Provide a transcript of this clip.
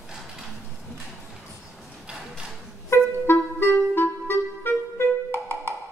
(no speech)